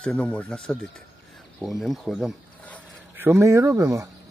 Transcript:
Можна садити повним ходом. Що ми і робимо?